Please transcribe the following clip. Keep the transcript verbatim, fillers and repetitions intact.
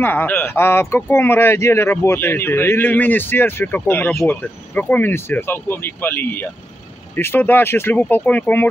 Да. А в каком райотделе работаете? Или в министерстве каком Да, и работаете? В каком министерстве? Полковник Полия. И что дальше, если вы полковник, вам